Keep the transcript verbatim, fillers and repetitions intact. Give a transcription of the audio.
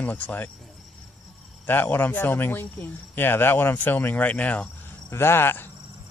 Looks like. That what I'm Yeah, the filming. blinking. Yeah, that what I'm filming right now. That.